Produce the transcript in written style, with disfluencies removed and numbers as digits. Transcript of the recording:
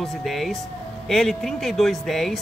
1210, L3210.